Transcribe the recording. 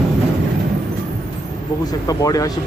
बघू शकता, बॉडी अशी.